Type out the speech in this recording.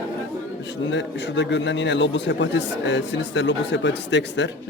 Şimdi şurada görünen yine lobus hepatis sinister, lobus hepatis dexter.